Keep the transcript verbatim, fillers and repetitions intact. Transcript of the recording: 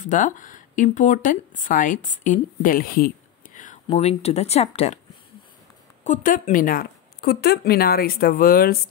The important sites in Delhi. Moving to the chapter. Qutub Minar. Qutub Minar is the world's